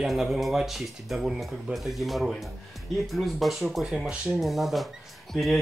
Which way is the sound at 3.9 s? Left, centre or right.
Centre.